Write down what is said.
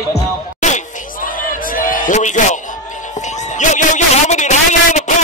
Here we go. Yo, yo, yo, I'm gonna need all y'all in the back.